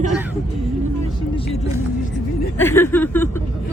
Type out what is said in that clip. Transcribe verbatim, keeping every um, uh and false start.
Ay şimdi jetonum düştü benim.